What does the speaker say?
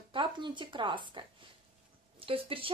Капните краской. То есть перчатки.